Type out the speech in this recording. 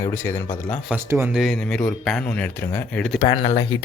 எப்படி செய்யுதுன்னு பார்த்துலாம். ஃபஸ்ட்டு வந்து இந்தமாரி ஒரு பேன் ஒன்று எடுத்துருங்க. எடுத்து பேன் நல்லா ஹீட்.